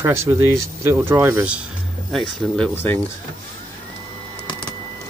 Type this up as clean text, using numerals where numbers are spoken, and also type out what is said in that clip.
Impressed with these little drivers. Excellent little things.